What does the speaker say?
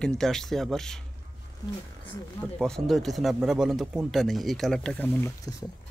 কিনতে আসছি আবার, পছন্দ হইতেছে না। আপনারা বলেন তো কোনটা নেই? এই কালারটা কেমন লাগতেছে?